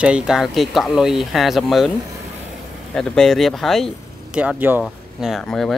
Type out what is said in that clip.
ជ័យកាលគេកក់លុយ50ម៉ឺនតែទៅពេលរៀបហើយគេអត់យកណែមើលមើល។